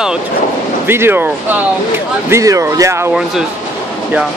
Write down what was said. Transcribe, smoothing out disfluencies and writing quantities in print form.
Video. Video. Yeah, I want to. Yeah.